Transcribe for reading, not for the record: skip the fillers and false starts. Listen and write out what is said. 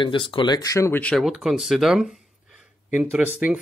In this collection, which I would consider interesting.